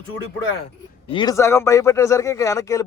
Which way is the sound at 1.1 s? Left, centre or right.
Centre.